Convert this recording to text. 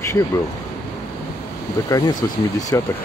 Вообще был до конца 80-х.